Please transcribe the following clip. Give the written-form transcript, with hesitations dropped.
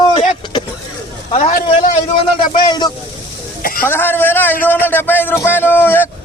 16,575, 16,575 రూపాయలు.